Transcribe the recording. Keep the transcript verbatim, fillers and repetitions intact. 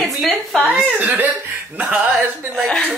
It's been five. It's been, nah, it's been like two.